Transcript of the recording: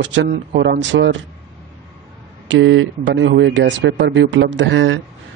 Question और answer के बने हुए गैस पेपर भी उपलब्ध हैं।